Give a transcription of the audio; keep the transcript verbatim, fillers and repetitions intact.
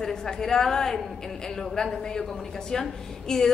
Exagerada en, en, en los grandes medios de comunicación y de